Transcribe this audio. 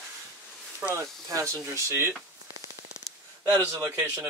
Front passenger seat. That is the location of